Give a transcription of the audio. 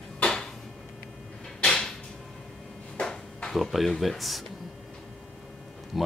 Toa Payoh Vets.